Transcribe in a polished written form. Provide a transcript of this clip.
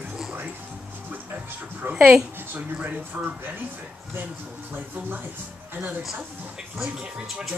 Life with extra protein. Hey. So you're ready for anything. Beneful Playful Life. Another healthful, flavorful.